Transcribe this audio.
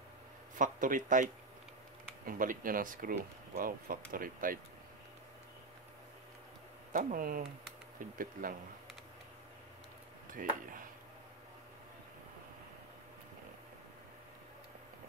Factory tight. Ang balik niya ng screw. Wow, factory tight. Tamang higpit lang. Okay.